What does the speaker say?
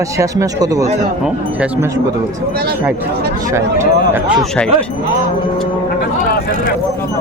শেষ ম্যাচ কত বলছেন? শেষ ম্যাচ কত বলছেন? 60। 60, 160।